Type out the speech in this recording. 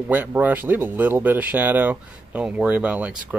Wet brush, leave a little bit of shadow. Don't worry about like scrubbing.